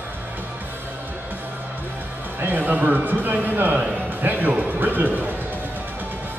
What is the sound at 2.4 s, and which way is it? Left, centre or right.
A man's voice, right.